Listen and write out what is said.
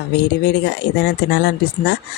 వేడివేడిగా ఏదైనా తినాలనిపిస్తుందా?